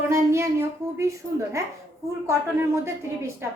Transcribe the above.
ওনার নিয়ে নিও, খুবই সুন্দর। হ্যাঁ, ফুল কটনের মধ্যে থ্রি পিসটা।